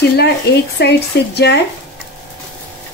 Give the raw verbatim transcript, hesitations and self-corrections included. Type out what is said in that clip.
चिल्ला एक साइड सिक जाए।